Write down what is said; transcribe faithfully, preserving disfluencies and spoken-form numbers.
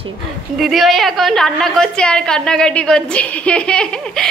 দিদিভাই এখন রান্না করছে আর কান্নাকাটি করছে।